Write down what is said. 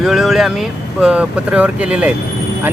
वेळोवेळी आम्ही पत्रव्यवहार केलेले आहेत. आणि